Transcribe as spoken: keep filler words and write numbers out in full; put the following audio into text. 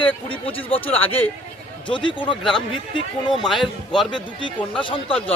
কুড়ি পঁচিশ বছর আগে যদি কোনো গ্রাম ভিত্তিক কোনো মায়ের গর্ভে দুটি কন্যা সন্তান।